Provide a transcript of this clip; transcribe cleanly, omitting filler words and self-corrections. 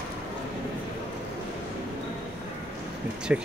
Ticket.